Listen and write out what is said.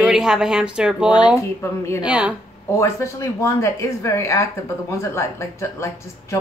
Already have a hamster ball. You want to keep them, you know. Yeah. Or especially one that is very active, but the ones that like just jump.